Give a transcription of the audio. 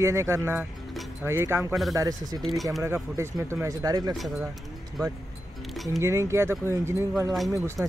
ये नहीं करना, अगर ये काम करना तो direct CCTV camera का फुटेज में तो मैं ऐसे डायरेक्ट लग सकता था, बट इंजीनियरिंग किया तो कोई इंजीनियरिंग वाला लाइन में घुसना।